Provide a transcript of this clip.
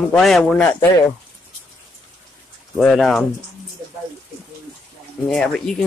I'm glad we're not there. But, yeah, but you can